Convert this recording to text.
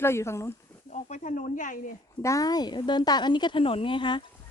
เราอยู่ฝั่งนู้น ออกไปถนนใหญ่เนี่ย ได้เดินตามอันนี้ก็ถนนไงคะ